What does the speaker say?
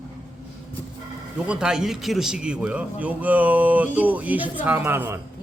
요건 다 1kg씩이고요. 요것도 24만 원.